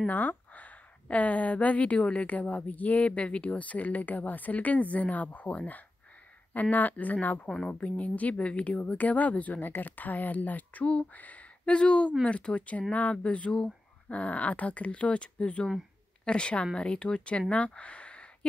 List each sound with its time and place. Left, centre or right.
0.0 s speech: left
8.9 s speech: left
9.6 s speech: left
11.7 s speech: left